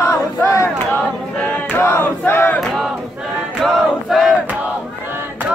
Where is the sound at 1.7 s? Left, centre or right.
Left.